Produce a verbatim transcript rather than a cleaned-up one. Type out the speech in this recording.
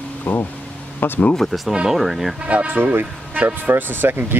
Cool. Must move with this little motor in here. Absolutely. Chirps first and second gear.